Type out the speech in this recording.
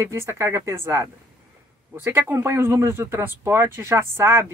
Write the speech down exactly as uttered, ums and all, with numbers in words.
Revista Carga Pesada. Você que acompanha os números do transporte já sabe.